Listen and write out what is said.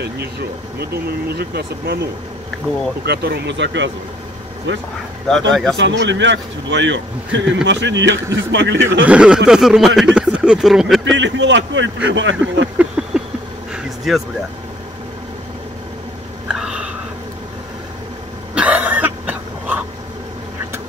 Не жжет. Мы думаем, мужик нас обманул, у которого мы заказывали. Слышь? потом Да, да, я кусанули мякоть вдвоем. И на машине ехать не смогли. Мы пили молоко и плевали молоко. Пиздец, бля.